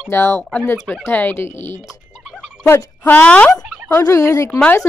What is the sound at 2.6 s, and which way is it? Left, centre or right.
Speech, left.